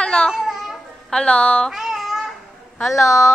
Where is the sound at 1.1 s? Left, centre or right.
Centre.